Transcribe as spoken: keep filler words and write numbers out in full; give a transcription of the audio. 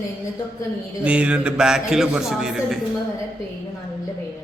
നെഞ്ഞത്തൊക്കെ നീര്. നീരുണ്ട്, ബാക്കിലും കുറച്ച് നീരുണ്ട്. ശ്വാസം എടുക്കുമ്പോ വരെ പെയിൻ, നല്ല പെയിൻ.